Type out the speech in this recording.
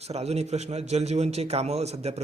Sir, अजून एक प्रश्न, जलजीवनचे कामं सध्या.